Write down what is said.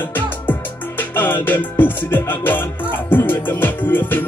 All dem pussy deh a gwaan. A pray dem a pray fi